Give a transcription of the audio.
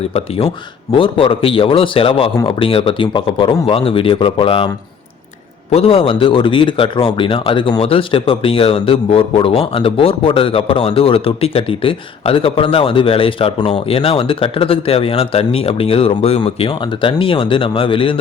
பற்றியும் போர் போகிறதுக்கு எவ்வளோ செலவாகும் அப்படிங்கிறத பற்றியும் பார்க்க போகிறோம். வாங்க வீடியோக்குள்ளே போகலாம். பொதுவாக வந்து ஒரு வீடு கட்டுறோம் அப்படின்னா அதுக்கு முதல் ஸ்டெப் அப்படிங்கிறது வந்து போர் போடுவோம். அந்த போர் போட்டதுக்கப்புறம் வந்து ஒரு தொட்டி கட்டிட்டு அதுக்கப்புறம் தான் வந்து வேலையை ஸ்டார்ட் பண்ணுவோம். ஏன்னா வந்து கட்டடத்துக்கு தேவையான தண்ணி அப்படிங்கிறது ரொம்பவே முக்கியம். அந்த தண்ணியை வந்து நம்ம வெளியிருந்து